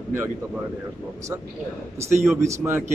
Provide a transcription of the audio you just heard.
पनि अघि तपाईँहरूले हेर्नुभएको छ। त्यस्तै यो बिचमा।